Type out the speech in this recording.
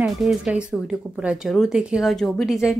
Ideas guys, तो video को पूरा जरूर देखिएगा। जो भी डिज़ाइन।